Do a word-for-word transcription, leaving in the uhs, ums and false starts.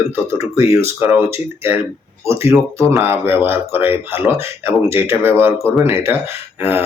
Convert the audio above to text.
ততটুকু ইউজ করা উচিত, এর অতিরিক্ত না ব্যবহার করাই ভালো। এবং যেটা ব্যবহার করবেন এটা।